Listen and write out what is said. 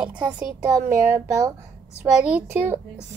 Casita Mirabel is ready to